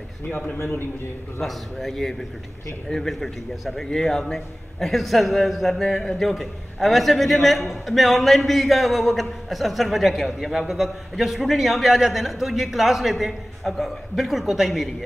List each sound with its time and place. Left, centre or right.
0.6 s a man's voice: left
1.4 s a man's voice: centre